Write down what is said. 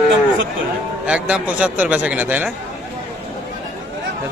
একদম 75 বেচা কিনা, তাই না?